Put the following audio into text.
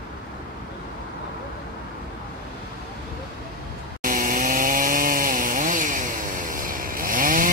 (no speech)